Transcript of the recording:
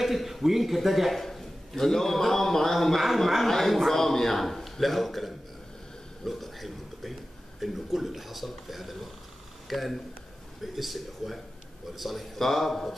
وينكر ده جاحد. اللي هو معاهم معاهم نظام يعني. لا، هو كلام نقطة الحقيقة منطقية، انه كل اللي حصل في هذا الوقت كان باسم الاخوان ولصالح طبعا.